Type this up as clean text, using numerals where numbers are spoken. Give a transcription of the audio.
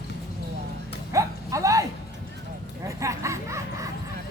ครับเอาเลย